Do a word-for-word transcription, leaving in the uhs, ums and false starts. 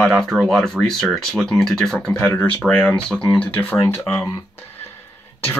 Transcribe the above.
After a lot of research, looking into different competitors' brands, looking into different um, different.